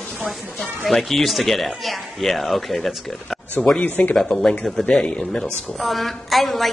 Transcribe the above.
Fourth and fifth grade. Like you used to get out? Yeah. Yeah, okay, that's good. So what do you think about the length of the day in middle school? I like.